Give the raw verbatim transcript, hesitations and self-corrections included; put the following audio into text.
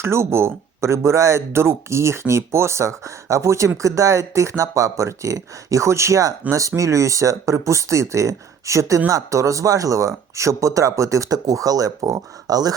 Шлюбу прибирають до рук їхній посаг, а потім кидають тих на паперті. І хоч я насмілююся припустити, що ти надто розважлива, щоб потрапити в таку халепу, але.